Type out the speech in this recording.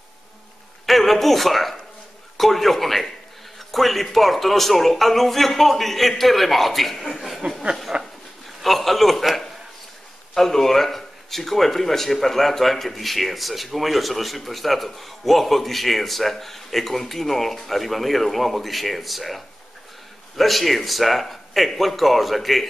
È una bufala, coglione! Quelli portano solo alluvioni e terremoti. Oh, allora, siccome prima si è parlato anche di scienza, siccome io sono sempre stato uomo di scienza e continuo a rimanere un uomo di scienza, la scienza è qualcosa che